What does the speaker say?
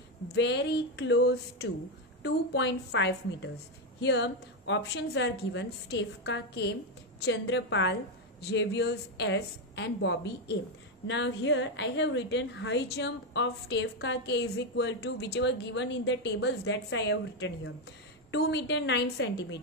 Very close to 2.5 meters. Here options are given: Stefka K, Chandrapal, Xavier's S and Bobby A. Now here I have written high jump of Stefka K is equal to whichever given in the tables, that's I have written here, 2 meter 9 cm.